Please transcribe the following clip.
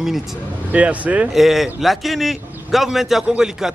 Community. EAC. Lakini government ya Kongo.